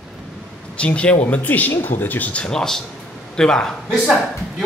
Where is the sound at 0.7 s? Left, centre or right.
Centre.